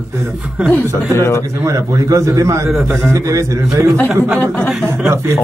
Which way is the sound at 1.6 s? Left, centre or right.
Right.